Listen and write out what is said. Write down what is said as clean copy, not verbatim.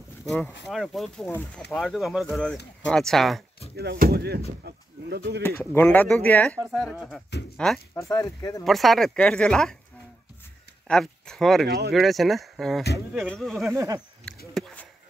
हाँ। हमारे घर वाले। अच्छा। गुंडा दुख दिया है। हाँ? प्रसारित कर दिया। अब और वीडियो है ना। हाँ।